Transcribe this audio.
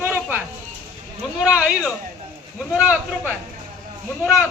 300 ರೂಪಾಯಿ, 305, 310 ರೂಪಾಯಿ, 300.